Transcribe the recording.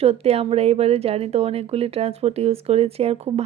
সত্যি আমরা এবারে জানি তো অনেকগুলি ট্রান্সপোর্ট ইউজ করেছি আর খুব।